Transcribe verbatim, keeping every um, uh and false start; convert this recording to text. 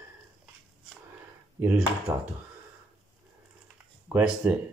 Il risultato. Queste.